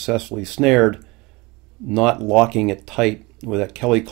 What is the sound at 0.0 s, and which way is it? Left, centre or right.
Speech, centre.